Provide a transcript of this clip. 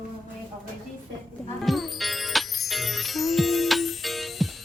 We already set up.